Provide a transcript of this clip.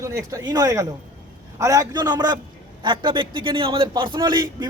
Extra in হয়ে গেল। আর একজন আমরা একটা ব্যক্তিকে নিয়ে আমাদের পার্সোনালি।